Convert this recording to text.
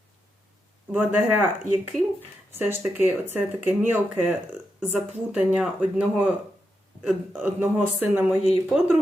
Благодаря яким все ж таки оце таке мілке заплутання одного сина моєї подруги.